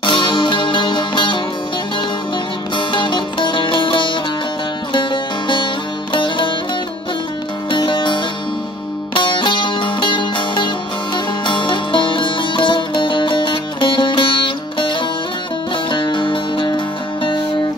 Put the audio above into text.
(no speech)